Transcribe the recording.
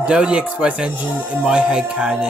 Dirty Express engine in my headcanon.